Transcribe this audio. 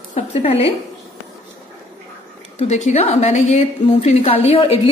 सबसे पहले तो देखिएगा मैंने ये मूंगफली निकाल ली है और इडली।